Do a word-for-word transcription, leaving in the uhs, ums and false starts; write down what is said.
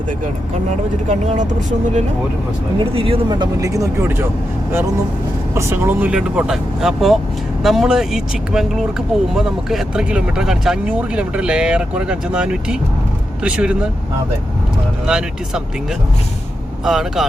ഇതൊക്കെയാണ്. കണ്ണാട വെച്ചിട്ട് കണ്ണ് കാണാത്ത പ്രശ്നമൊന്നുമില്ലല്ലോ? ഒരു പ്രശ്നം. ഇങ്ങോട്ട് തിരിയൊന്നും വേണ്ട, മുന്നിലേക്ക് നോക്കി ഓടിച്ചോ, വേറെ ഒന്നും പ്രശ്നങ്ങളൊന്നും ഇല്ലാണ്ട് പോട്ടെ. അപ്പോൾ നമ്മൾ ഈ ചിക്മംഗ്ലൂർക്ക് പോകുമ്പോൾ നമുക്ക് എത്ര കിലോമീറ്റർ കാണിച്ച? അഞ്ഞൂറ് കിലോമീറ്റർ അല്ലേ ഏറെക്കുറെ കാണിച്ച? നാനൂറ്റി, തൃശ്ശൂരിൽ നിന്ന് അതെ. നാനൂറ്റി സംതിങ് ആണ്.